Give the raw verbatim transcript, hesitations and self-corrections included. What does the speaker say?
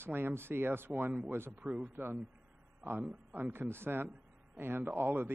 SLAM C S one was approved on, on, on consent, and all of the